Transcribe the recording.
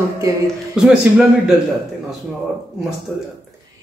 के भी। उसमें शिमला मिर्च डल जाते हैं ना उसमें, और मस्त हो जाते हैं।